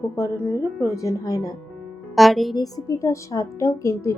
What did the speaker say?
উপকরণেরও প্রয়োজন হয় না। আর এই রেসিপিটার স্বাদটাও কিন্তু।